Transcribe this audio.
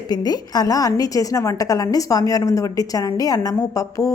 చెప్పింది. అలా అన్ని చేసిన వంటకాలన్నీ స్వామివారి ముందు వడ్డించానండి. అన్నము, పప్పు,